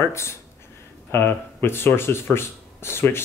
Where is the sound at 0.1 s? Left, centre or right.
Left.